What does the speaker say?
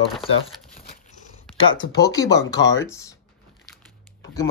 Stuff. Got some Pokemon cards. Pokemon.